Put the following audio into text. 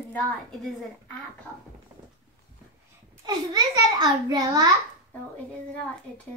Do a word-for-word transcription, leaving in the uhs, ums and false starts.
Not. It is an apple. Is this an umbrella? No, it is not. It is.